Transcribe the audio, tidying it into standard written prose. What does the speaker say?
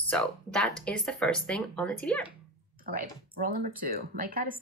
So that is the first thing on the TBR. Okay, roll number two. My cat is